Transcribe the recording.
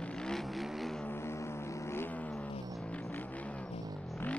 (no speech)